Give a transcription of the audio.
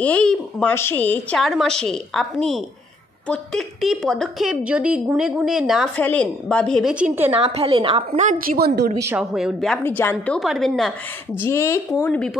এই মাসে, 4 মাসে আপনি প্রত্যেকটি পদক্ষেপ যদি গুনে গুনে না ফেলেন বা ভেবেচিন্তে না ফেলেন, আপনার জীবন দুর্বিষহ হয়ে উঠবে। আপনি জানতেও পারবেন না যে কোন বিপদ।